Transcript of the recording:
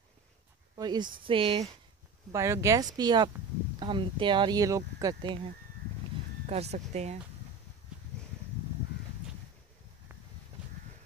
और इससे बायोगैस भी आप हम तैयार ये लोग करते हैं, कर सकते हैं।